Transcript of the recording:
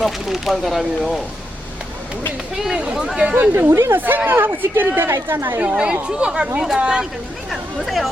못 판 사람이에요. 그런데 우리는 생명하고 직결이 돼가 있잖아요. 매일 죽어갑니다. 그러니까 보세요.